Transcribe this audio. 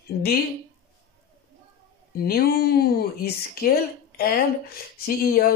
The new scale and CEL.